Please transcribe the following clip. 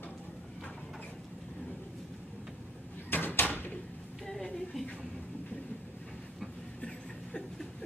Hey.